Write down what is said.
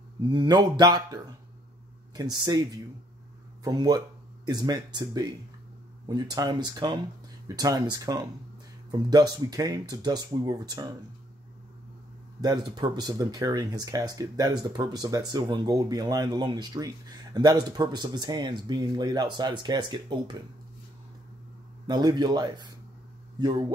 No doctor can save you from what is meant to be. When your time has come, your time has come. From dust we came, to dust we will return. That is the purpose of them carrying his casket. That is the purpose of that silver and gold being lined along the street. And that is the purpose of his hands being laid outside his casket open. Now live your life your way.